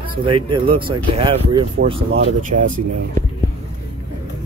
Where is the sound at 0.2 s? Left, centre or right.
Right.